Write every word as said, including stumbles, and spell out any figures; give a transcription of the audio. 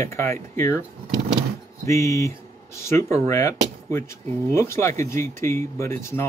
Height here. The Super Rat, which looks like a G T, but it's not.